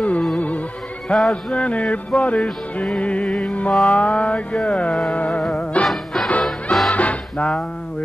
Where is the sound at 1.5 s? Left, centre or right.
Centre.